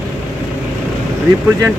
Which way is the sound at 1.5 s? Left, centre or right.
Centre.